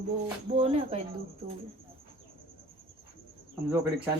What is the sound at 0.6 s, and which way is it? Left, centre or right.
Speech, right.